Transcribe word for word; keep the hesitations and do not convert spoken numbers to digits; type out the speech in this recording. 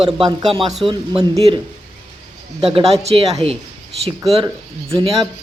बांधकाम असून मंदिर दगडाचे आहे. शिखर जुन्या.